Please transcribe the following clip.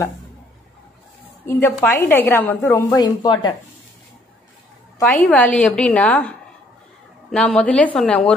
இந்த by diagram வந்து ரொம்ப important. By value எப்படின்னா, நான் முதல்ல சொன்னேன், ஒரு